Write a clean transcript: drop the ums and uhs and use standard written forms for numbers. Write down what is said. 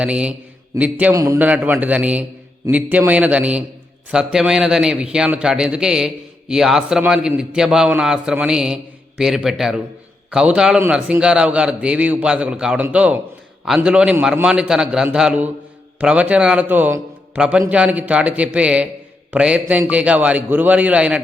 అని, నిత్యం ఉండనటువంటిదని, నిత్యమైనదని, సత్యమైనదనే విషయాన్ని చాటేందుకే ఈ ఆశ్రమానికి నిత్యభావన ఆశ్రమని పేరు పెట్టారు. కౌతాళం నరసింహారావు గారు దేవీ ఉపాసకులు కావడంతో అందులోని మర్మాన్ని తన గ్రంథాలు, ప్రవచనాలతో ప్రపంచానికి చాటి చెప్పే ప్రయత్నం చేయగా వారి గురువర్యులు అయిన.